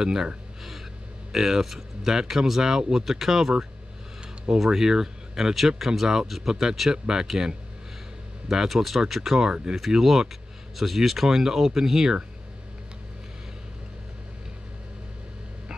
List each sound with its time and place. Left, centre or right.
0.0 s speech: centre
1.3 s speech: centre
8.6 s speech: centre
9.4 s speech: right
9.8 s speech: centre